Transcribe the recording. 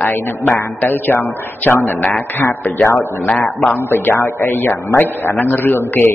ឯងនឹងបានទៅ ចង់នរណាខាតប្រយោជន៍ នរណាបង់ប្រយោជន៍អីយ៉ាងម៉េច អាហ្នឹងរឿងគេ។